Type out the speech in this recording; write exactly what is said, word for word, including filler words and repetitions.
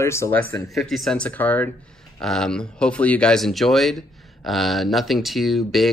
So less than fifty cents a card. Um, hopefully you guys enjoyed. Uh, nothing too big.